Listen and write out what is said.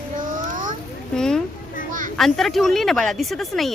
अंतर ठेवून लिही ना बाळा, दिसतच नाही.